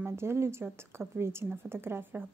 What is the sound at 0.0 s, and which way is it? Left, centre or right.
Speech, right.